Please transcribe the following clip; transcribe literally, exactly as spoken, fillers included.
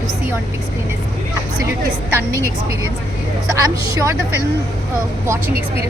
To see on big screen is absolutely stunning experience. So I'm sure the film uh, watching experience.